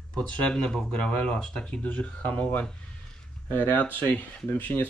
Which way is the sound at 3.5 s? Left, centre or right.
Left.